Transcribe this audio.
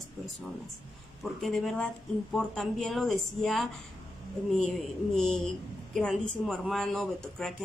Personas, porque de verdad importan. Bien lo decía mi grandísimo hermano Beto Crack.